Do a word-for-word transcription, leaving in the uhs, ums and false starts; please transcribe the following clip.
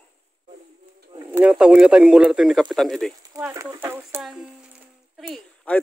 Nga taon nga tayo mula natin ni Kapitan Ede. Kwa, two thousand three. Ay.